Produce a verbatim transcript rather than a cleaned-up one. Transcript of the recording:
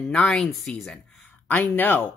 nine season. I know,